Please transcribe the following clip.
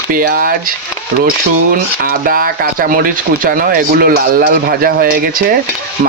পেঁয়াজ, রসুন, আদা, কাঁচামরিচ কুচানো, এগুলো লাল লাল ভাজা হয়ে গেছে।